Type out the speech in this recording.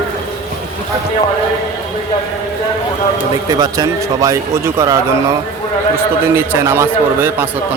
তো দেখতে পাচ্ছেন সবাই অজু করার জন্য প্রস্তুতি নিচ্ছে, নামাজ পড়বে, পাঁচ ওয়াক্ত।